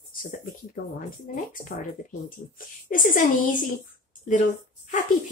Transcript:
so that we can go on to the next part of the painting. This is an easy little happy